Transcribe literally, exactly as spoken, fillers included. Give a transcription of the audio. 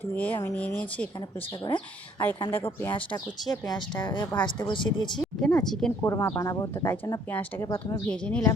ধুয়ে আমি নিয়ে নিয়েছি এখানে পরিষ্কার করে। আর এখানে দেখো পেঁয়াজটা কুচিয়ে পেঁয়াজটাকে ভাজতে বসিয়ে দিয়েছি। না চিকেন কোরমা বানাবো, তো তাই জন্য পেঁয়াজটাকে প্রথমে ভেজে নিলাম।